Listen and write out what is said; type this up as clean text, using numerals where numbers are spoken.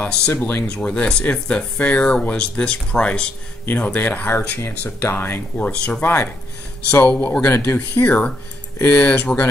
siblings were this, if the fare was this price, you know, they had a higher chance of dying or of surviving. So what we're going to do here is we're going